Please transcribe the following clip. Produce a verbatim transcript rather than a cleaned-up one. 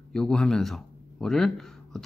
요구하면서. 뭐를?